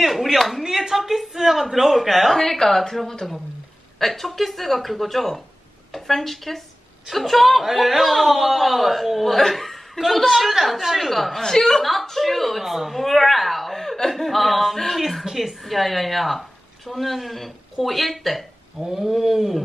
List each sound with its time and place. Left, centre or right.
0.1 s a sound: centre
0.7 s speech: centre
2.3 s a woman's voice: centre
11.1 s speech: centre
11.5 s a woman's voice: centre
11.8 s speech: centre
18.8 s a sound: centre